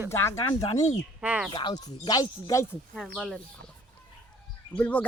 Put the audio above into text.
গান জানি। হ্যাঁ। গাইছি গাইছি গাইছি। হ্যাঁ, বলেন। বলবো।